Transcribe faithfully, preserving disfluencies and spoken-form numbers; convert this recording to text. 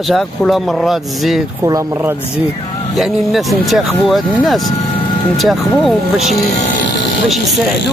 كل مرة تزيد كل مرة تزيد. يعني الناس انتخبوا هاد الناس، انتخبوهم باش باش يساعدوا.